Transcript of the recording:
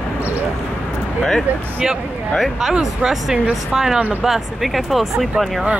Yeah. Right? Yep. Right? I was resting just fine on the bus. I think I fell asleep on your arm.